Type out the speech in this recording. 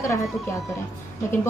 रहा है तो क्या करें, लेकिन।